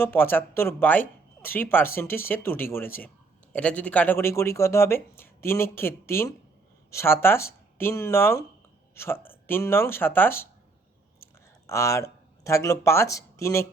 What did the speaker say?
75/3 percentage সে ত্রুটি করেছে। এটা যদি কাটাকুটি করি কত হবে? 3 একে 3 27, 3 নং 3 নং 27, আর থাকলো 5, 3।